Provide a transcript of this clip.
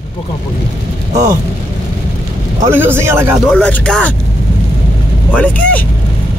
Ó. Olha o riozinho alagado. Olha lá de cá. Olha aqui.